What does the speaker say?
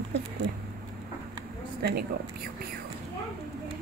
Perfectly. So then you go pew pew.